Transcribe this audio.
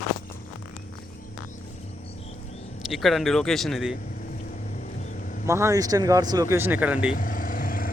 ఇక్కడండి location ఇది. మహా eastern Ghats location ఇక్కడండి.